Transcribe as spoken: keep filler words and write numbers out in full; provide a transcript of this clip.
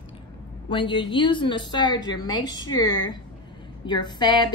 When you're using the serger, make sure your fabric